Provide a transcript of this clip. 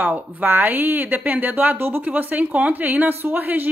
Vai depender do adubo que você encontre aí na sua região.